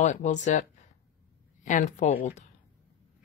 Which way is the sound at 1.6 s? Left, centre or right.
Left.